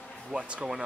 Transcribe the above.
What's going